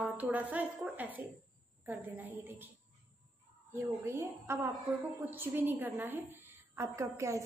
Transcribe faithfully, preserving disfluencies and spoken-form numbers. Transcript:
थोड़ा सा इसको ऐसे कर देना है। ये देखिए ये हो गई है। अब आपको इसको कुछ भी नहीं करना है, आपका आपके।